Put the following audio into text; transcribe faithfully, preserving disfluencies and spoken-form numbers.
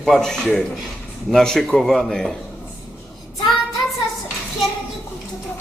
Patrzcie, naszykowany. Cała taca z pierników to trochę.